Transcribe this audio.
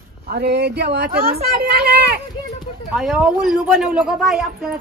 अरे देवा, अयो, उल्लू बनवलं ग बाई आपल्याला.